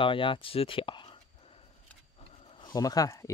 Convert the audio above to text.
高压枝条，我们看。